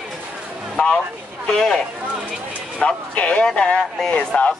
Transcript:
น้องเก้ น้องเก๋นะฮะนี่สาว